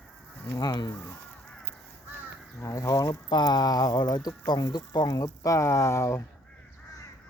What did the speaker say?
นั่น หงายท้องหรือเปล่า ลอยตุ๊กป่องตุ๊กป่องหรือเปล่า